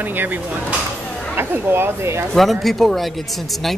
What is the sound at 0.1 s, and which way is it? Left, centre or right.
Speech, right.